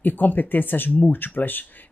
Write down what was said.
E competências múltiplas.